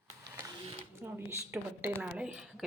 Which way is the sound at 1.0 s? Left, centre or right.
Right.